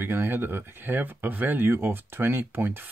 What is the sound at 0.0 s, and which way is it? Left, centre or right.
Speech, right.